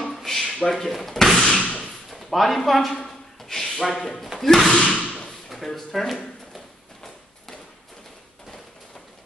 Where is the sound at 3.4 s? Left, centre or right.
Centre.